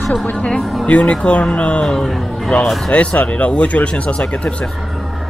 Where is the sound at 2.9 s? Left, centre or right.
Left.